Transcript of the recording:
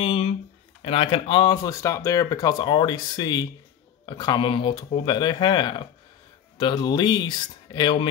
And I can honestly stop there because I already see a common multiple that they have. The least, L.